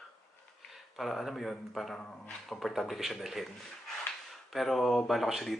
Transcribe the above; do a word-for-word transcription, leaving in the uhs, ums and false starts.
Para alam mo yun, parang komportable ko siya dalhin. Pero balak ko siya dito.